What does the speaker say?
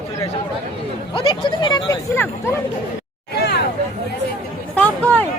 ও দেখছো তুমি, এটা আমি দেখছিলাম। চলো। কই?